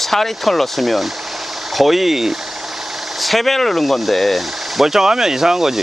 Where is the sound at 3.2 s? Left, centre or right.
Centre.